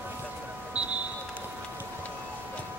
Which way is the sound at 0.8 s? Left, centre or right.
Centre.